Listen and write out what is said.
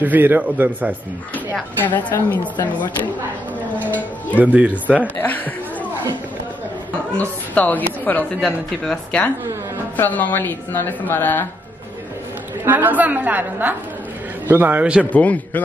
24 og den 16. Ja. Jeg vet hvem min stemme går til. Den dyreste? Ja. Nostalgisk forhold til denne type veske. Fra da man var liten og liksom bare. Men hvor gammel er hun da? Hun er jo kjempeung. Hun